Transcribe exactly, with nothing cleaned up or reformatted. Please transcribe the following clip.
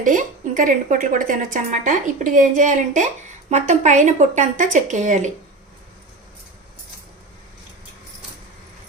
ఇంకా రెండు పూటలు కూడా తినొచ్చు అనమాట. ఇప్పుడు ఇది ఏం చేయాలంటే మొత్తం పైన పొట్టు అంతా చెక్కేయాలి.